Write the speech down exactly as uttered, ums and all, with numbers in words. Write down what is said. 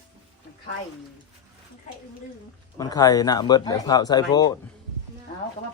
มันไข่ มันไข่อึ้งลึง มันไข่น่ะเบิดเดี๋ยวเผาใส่โพด เอาก็มา